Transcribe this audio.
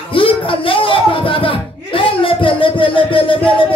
Ìbàlẹ̀ bàbàbà. Bẹ́lẹ̀ bẹ́lẹ̀ bẹ́lẹ̀ bẹ́lẹ̀ bẹ́lẹ̀.